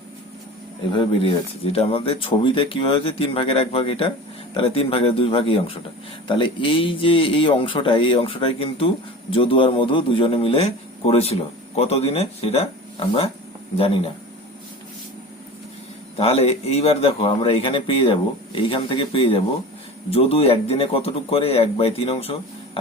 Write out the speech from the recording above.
এইভাবে বেরিয়ে যাচ্ছে, যেটা আমাদের ছবিতে কিভাবে হচ্ছে 3 ভাগের 1 ভাগ এটা, তাহলে 3 ভাগের 2 ভাগ এই অংশটা। তাহলে এই যে এই অংশটাই কিন্তু যদু আর মধু দুজনে মিলে করেছিল, কতদিনে সেটা আমরা জানি না। তাহলে এইবার দেখো আমরা এখানে পেয়ে যাব, এইখান থেকে পেয়ে যাব যদু একদিনে কতটুকু করে 1/3 অংশ।